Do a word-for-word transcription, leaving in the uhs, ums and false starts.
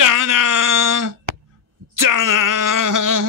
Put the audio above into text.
Donna! Donna!